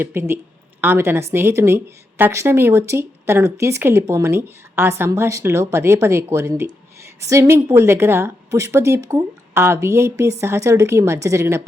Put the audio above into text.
చెప్పింది. ఆమె తన స్నేహితుని తక్షణమే వచ్చి తనను తీసుకెళ్లిపోమని ఆ సంభాషణలో పదే పదే కోరింది. స్విమ్మింగ్ పూల్ దగ్గర పుష్పదీప్కు ఆ VIP సహచరుడికి మధ్య జరిగిన